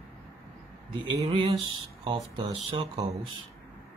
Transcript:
The areas of the circles.